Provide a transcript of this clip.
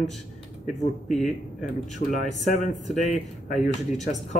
It would be July 7th today. I usually just